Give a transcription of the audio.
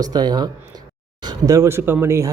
आहे हा. दरवर्षीप्रमाणे ह्या.